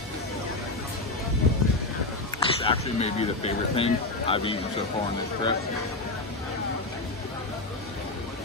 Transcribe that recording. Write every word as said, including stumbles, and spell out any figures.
This actually may be the favorite thing I've eaten so far on this trip.